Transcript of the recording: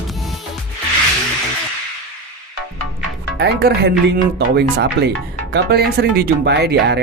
Anchor Handling Towing Supply. Kapal yang sering dijumpai di area